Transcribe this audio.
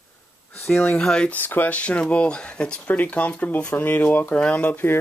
Ceiling height's questionable. It's pretty comfortable for me to walk around up here.